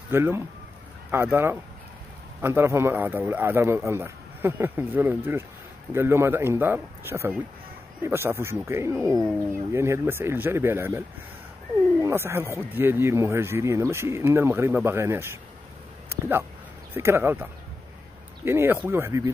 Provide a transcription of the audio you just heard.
قال لهم اعذر أنذر فما اعذر ولا اعذر من أنذر. فهمتوني؟ قال لهم هذا انذار شفوي باش تعرفوا شنو كاين، ويعني هذه المسائل جاري بها العمل. ونصيحة الخوت ديالي المهاجرين، ماشي ان المغرب ما باغاناش، لا، فكرة غلطه. يعني يا خويا وحبيبي.